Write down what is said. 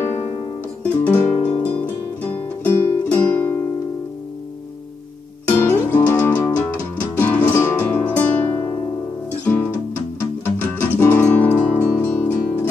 (no speech)